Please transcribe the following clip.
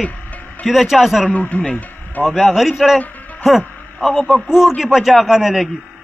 چې د چا سره نوټونه وي، او بیا غریب سړی هغه په کور کې په چا نه لګي.